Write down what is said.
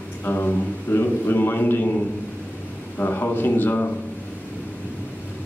Reminding how things are.